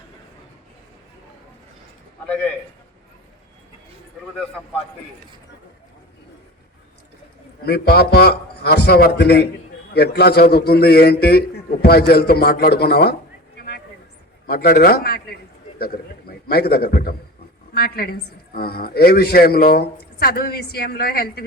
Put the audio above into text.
అలాగే తెలుగుదేశం పార్టీ. మీ పాప హర్షవర్ధిని ఎట్లా చదువుతుంది ఏంటి, ఉపాధ్యాయులతో మాట్లాడుకున్నావా? మాట్లాడిరా? దగ్గర పెట్టు, మైక్ దగ్గర పెట్టాం. మాట్లాడాను సార్. ఏ విషయంలో? చదువు విషయంలో, హెల్త్.